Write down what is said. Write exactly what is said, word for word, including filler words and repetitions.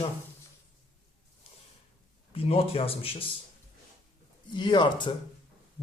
Bir not yazmışız. I artı.